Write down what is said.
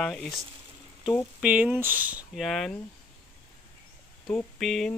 Is 2 pins. Yan. 2 pins.